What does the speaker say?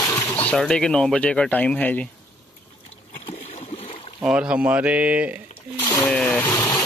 9:30 बजे का टाइम है जी और हमारे।